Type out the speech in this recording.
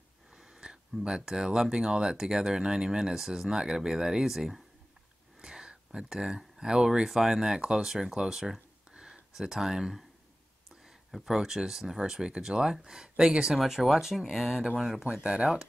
But lumping all that together in 90 minutes is not going to be that easy. But I will refine that closer and closer as the time approaches in the first week of July. Thank you so much for watching, and I wanted to point that out.